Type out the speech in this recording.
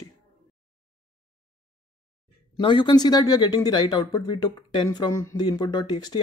Now you can see that we are getting the right output. We took 10 from the input.txt.